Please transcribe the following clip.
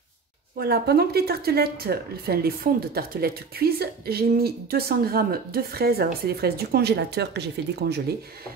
Voilà, pendant que les tartelettes, enfin les fonds de tartelettes cuisent, j'ai mis 200 g de fraises. Alors c'est des fraises du congélateur que j'ai fait décongeler.